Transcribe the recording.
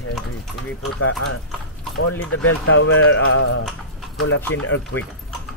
We put only the bell tower collapsed in earthquake.